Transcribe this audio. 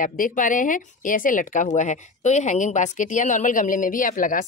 आप देख पा रहे हैं ये ऐसे लटका हुआ है। तो ये हैंगिंग बास्केट या नॉर्मल गमले में भी आप लगा।